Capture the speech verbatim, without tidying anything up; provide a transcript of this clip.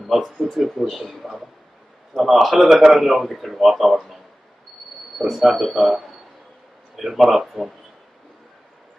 మనస్ఫూర్తిగా కోరుకుంటున్నాను. చాలా ఆహ్లాదకరంగా ఉంది ఇక్కడ వాతావరణం, ప్రశాంతత, నిర్మలత్వం.